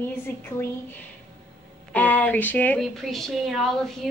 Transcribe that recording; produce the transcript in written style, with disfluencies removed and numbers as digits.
Musical.ly. We appreciate all of you.